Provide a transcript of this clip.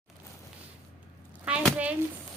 Hi friends.